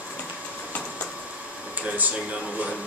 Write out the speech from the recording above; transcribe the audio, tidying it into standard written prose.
Okay, seeing none, we'll go ahead and